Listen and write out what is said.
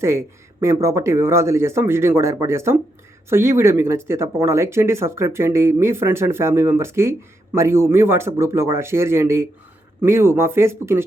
మేము ప్రాపర్టీ వివరాలు తెలియజేస్తాం, విజిటింగ్ కూడా ఏర్పాటు చేస్తాం. సో ఈ వీడియో మీకు నచ్చితే తప్పకుండా లైక్ చేయండి, సబ్స్క్రైబ్ చేయండి, మీ friends and family మెంబర్స్కి మరియు మీ వాట్సాప్ గ్రూప్లో కూడా షేర్ చేయండి. మీరు మా ఫేస్బుక్,